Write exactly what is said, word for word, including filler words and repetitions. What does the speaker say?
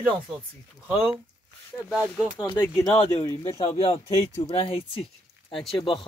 لان صوت تو خب بعد گفتم ده گناه دوری متا بیام تی تو برن هیچی انچه با.